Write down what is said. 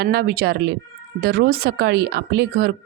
विचारले, दररोज सकाळी आपले घर.